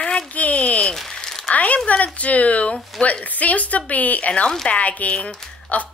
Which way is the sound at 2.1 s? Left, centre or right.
Left.